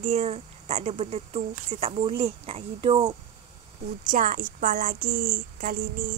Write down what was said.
Dia. Tak ada benda tu, saya tak boleh nak hidup. Ujar Iqbal lagi. Kali ni.